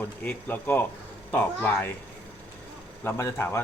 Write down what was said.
X แล้วก็ตอบ Y แล้วมันจะถามว่า